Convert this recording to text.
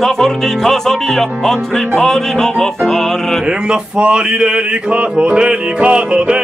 Fuor di casa mia, altri pari non vo fare. È un affare delicato, delicato,